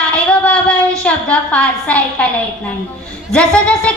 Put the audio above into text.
आई व बाबा हे शब्द फारसा ऐकायला येत नाही. जसं जसं.